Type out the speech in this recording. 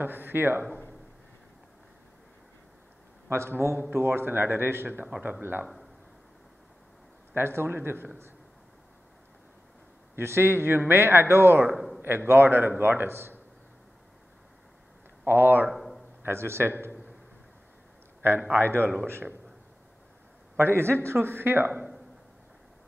Of fear must move towards an adoration out of love. That's the only difference. You see, you may adore a god or a goddess, or, as you said, an idol worship. But is it through fear?